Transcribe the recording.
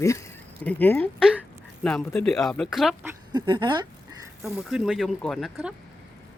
น้ำบ่ทันได้อาบนะครับ ต้องมาขึ้นมะยมก่อนนะครับ